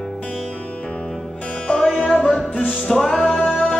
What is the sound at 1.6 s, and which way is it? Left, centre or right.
Music, centre.